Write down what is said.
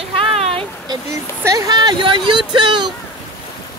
Hi. And say hi. You're on YouTube.